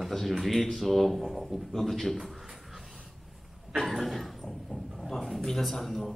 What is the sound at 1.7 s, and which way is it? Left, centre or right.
Speech, centre.